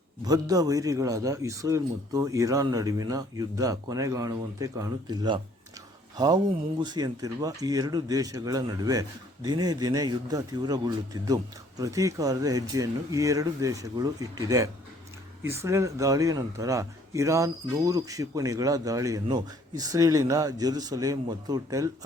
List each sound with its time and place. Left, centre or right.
0.3 s speech: centre